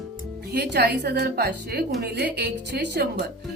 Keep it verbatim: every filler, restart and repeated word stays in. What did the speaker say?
हे चाळीस हजार पाचशे गुणिले एक छेद शंभर.